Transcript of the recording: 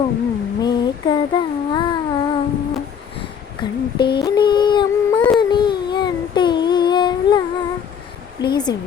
బొమ్మే కదా, కంటేనే అమ్మని అంటే ఎలా? ప్లీజ్.